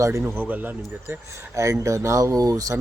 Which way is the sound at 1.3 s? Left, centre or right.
Right.